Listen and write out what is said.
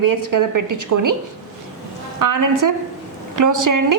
Waste కదా పెట్టించుకొని. Anand sir, close చేయండి.